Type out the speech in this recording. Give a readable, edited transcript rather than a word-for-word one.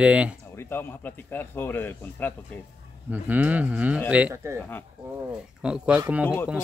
Ahorita vamos a platicar sobre el contrato que... ¿Cómo?